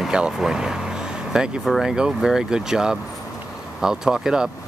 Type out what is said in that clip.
California. Thank you, Verango. Very good job. I'll talk it up.